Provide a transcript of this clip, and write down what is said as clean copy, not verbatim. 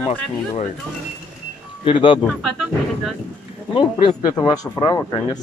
Маску надеваете. Передадут. Потом передаст. Ну, в принципе, это ваше право, конечно.